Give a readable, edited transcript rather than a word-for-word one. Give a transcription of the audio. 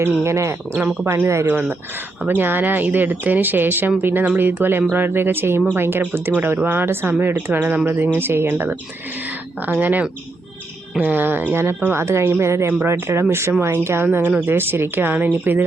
ഇങ്ങനെ നമുക്ക് പണി തരുമെന്ന്. അപ്പോൾ ഞാൻ ഇതെടുത്തതിന് ശേഷം പിന്നെ നമ്മൾ ഇതുപോലെ എംബ്രോയ്ഡറി ഒക്കെ ചെയ്യുമ്പോൾ ഭയങ്കര ബുദ്ധിമുട്ടാണ്. ഒരുപാട് സമയം എടുത്ത് വേണം നമ്മളിതിങ്ങനെ ചെയ്യേണ്ടത്. അങ്ങനെ ഞാനപ്പം അത് കഴിയുമ്പോൾ ഞാനൊരു എംബ്രോയ്ഡറിയുടെ മെഷീൻ വാങ്ങിക്കാമെന്ന് അങ്ങനെ ഉദ്ദേശിച്ചിരിക്കുകയാണ്. ഇനിയിപ്പോൾ ഇത്.